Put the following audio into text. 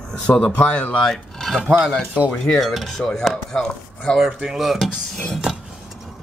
So the pilot light's over here. Let me show you how everything looks.